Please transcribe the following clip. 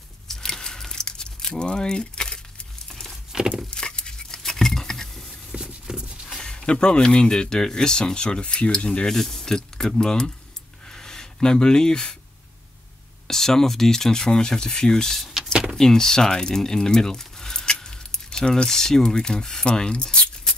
Why? That probably means that there is some sort of fuse in there that got blown. And I believe some of these transformers have the fuse inside, in the middle. So let's see what we can find.